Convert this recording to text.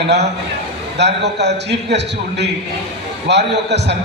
దానికి ఒక chief guest ఉండి వారి యొక్క.